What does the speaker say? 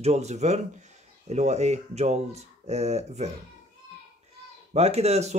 جولز فيرن، اللي هو إيه؟ جولز فيرن. بعد كده.